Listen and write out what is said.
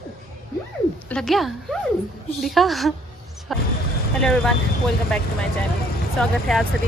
लग गया? दिखा। Hello everyone, welcome back to my channel. स्वागत है आप सभी।